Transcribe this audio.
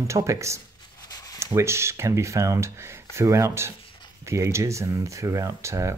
Topics, which can be found throughout the ages and throughout